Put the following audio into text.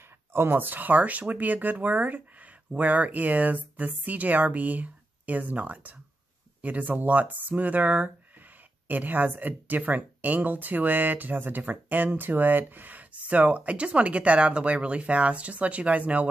Almost harsh would be a good word, whereas the CJRB is not. It is a lot smoother. It has a different angle to it. It has a different end to it. So I just want to get that out of the way really fast. Just let you guys know.